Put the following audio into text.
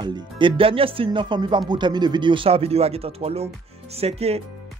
E dènye siy nan fanmi pa m pou tèmine videyo sa, videyo a gentan twò long, se ke.